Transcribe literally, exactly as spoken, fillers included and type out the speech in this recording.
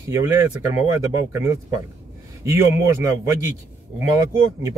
Является кормовая добавка Milk Spark. Ее можно вводить в молоко.